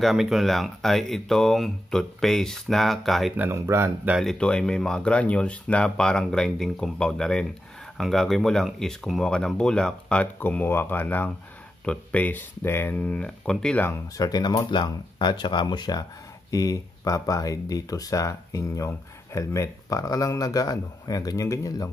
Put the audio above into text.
Gamit ko na lang ay itong toothpaste na kahit na anong brand dahil ito ay may mga granules na parang grinding compound na rin. Ang gagawin mo lang is kumuha ka ng bulak at kumuha ka ng toothpaste. Then, konti lang, certain amount lang, at saka mo siya ipapahid dito sa inyong helmet. Para ka lang nag-ano, ayan, ganyan-ganyan lang.